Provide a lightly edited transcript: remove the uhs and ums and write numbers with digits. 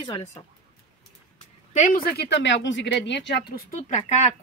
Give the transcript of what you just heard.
Olha só. Temos aqui também alguns ingredientes, já trouxe tudo pra cá.